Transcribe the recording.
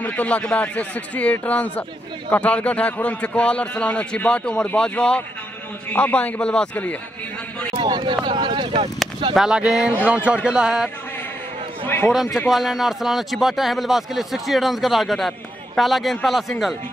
अमृतुल्लाह के बैट से 68 रन का टारगेट है। खुरम चकवाल, अरसलान अच्छी बाट, उमर बाजवा अब आएंगे बल्लेबाज के लिए। पहला गेंद ग्राउंड शॉट खेला है खुरम चकवाल एंड अरसलान अच्छी बाट है बल्लेबाज के लिए। 68 रन का टारगेट है। पहला गेंद पहला सिंगल।